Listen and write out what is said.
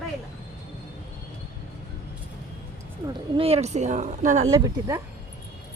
ಇಲ್ಲ ನೋಡ್ರಿ, ಇನ್ನೂ ಎರಡು ನಾನು ಅಲ್ಲೇ ಬಿಟ್ಟಿದ್ದೆ.